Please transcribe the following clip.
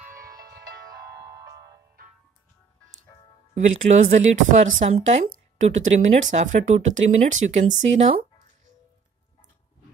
We'll close the lid for some time, 2 to 3 minutes. After 2 to 3 minutes, you can see now.